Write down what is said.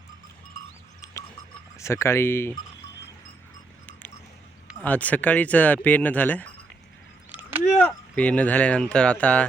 आज सकाळीच पेरणं झालं. पेरणं झाल्यानंतर आता.